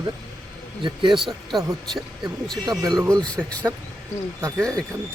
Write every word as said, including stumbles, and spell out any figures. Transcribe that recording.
যে কেস একটা হচ্ছে এবং সেটা বেলেবল সেকশন, তাকে এখান।